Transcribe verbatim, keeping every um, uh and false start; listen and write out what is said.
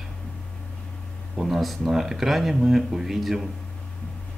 У нас на экране мы увидим.